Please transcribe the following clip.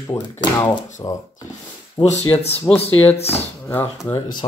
Genau, so. Musste jetzt, ja, ne, ist